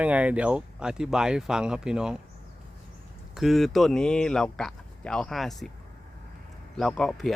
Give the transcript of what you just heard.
ยังไงเดี๋ยวอธิบายให้ฟังครับพี่น้อง คือต้นนี้เรากะจะเอา50เราก็เผื่อ